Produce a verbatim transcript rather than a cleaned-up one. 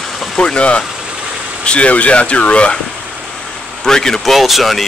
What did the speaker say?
I'm putting, uh, see that was out there uh, breaking the bolts on the